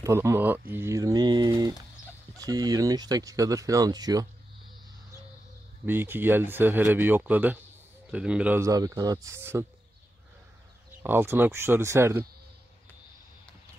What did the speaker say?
Ortalama 22-23 dakikadır falan uçuyor. Bir iki geldi sefere bir yokladı. Dedim biraz daha bir kanat ısıtsın. Altına kuşları serdim.